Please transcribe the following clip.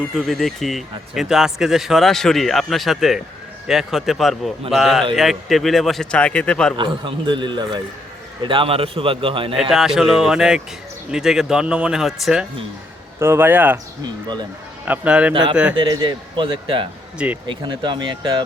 ইউটিউবে দেখি, কিন্তু আজকে যে সরাসরি আপনার সাথে এক হতে পারবো বা মানে দেখা হইবো। এক টেবিলে বসে চা খেতে পারবো, আলহামদুলিল্লাহ ভাই, এটা আমারও সৌভাগ্য হয় না, আজকে এটা আসলে হয়ে গেছে। অনেক নিজেকে ধন্য মনে হচ্ছে। তো ভাইয়া, বলেন। আপনার এমনিতে আপনাদের এই যে প্রজেক্টটা, জি, এখানে তো আমি একটা